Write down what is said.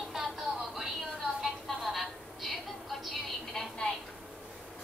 ー等をご利用のお客様は十分ご注意ください。